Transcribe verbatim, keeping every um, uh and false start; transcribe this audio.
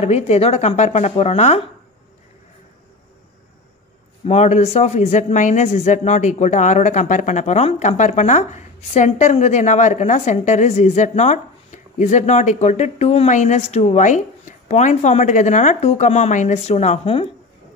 With எதோட compare பண்ண போகிறோன்னா modulus of z minus z naught equal to ஆரோட கம்பேர் பண்ண போகிறோம். கம்பேர் பண்ணால் சென்டருங்கிறது என்னவா இருக்குன்னா, center is z naught, z naught equal to two minus two y. Point ஃபார்மேட்டுக்கு எதுனா two comma minus டூன்னு ஆகும்.